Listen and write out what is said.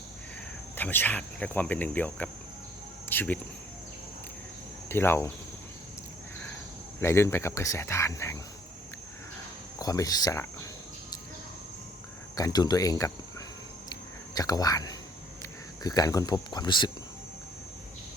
ธรรมชาติและความเป็นหนึ่งเดียวกับ ชีวิต ที่เรา ไหลลื่นไปกับกระแสธารแห่ง ความเป็นอิสระ การจูนตัวเองกับ จักรวาล คือการค้นพบความรู้สึก